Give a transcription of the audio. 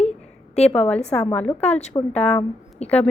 దీపావళి సామాన్లు కాల్చుకుంటాం. ఇక.